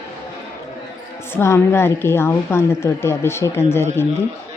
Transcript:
స్వామివారికి ఆవు పాలతోటి అభిషేకం జరిగింది.